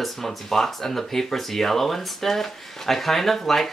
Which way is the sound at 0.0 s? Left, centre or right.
Centre.